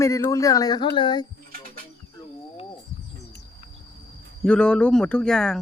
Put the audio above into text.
ไม่ได้รู้เรื่องอะไรกับเขาเลย ยูโรรู้หมดทุกอย่าง